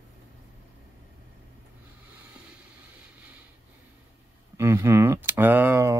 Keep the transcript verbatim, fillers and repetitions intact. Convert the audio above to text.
Mm-hmm. Oh.